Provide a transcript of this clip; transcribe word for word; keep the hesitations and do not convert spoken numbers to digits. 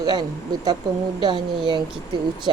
Kan betapa mudahnya yang kita ucap.